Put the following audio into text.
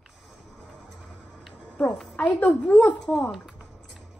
Bro, I have the Warthog.